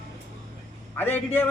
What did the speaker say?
అదే ఐటీడీఏ.